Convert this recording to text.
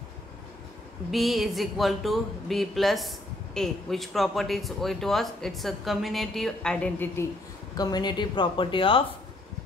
B is equal to B plus A. Which property it was? It's a commutative identity, commutative property of.